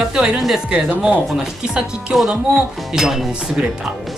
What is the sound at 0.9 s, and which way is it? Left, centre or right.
Speech, centre.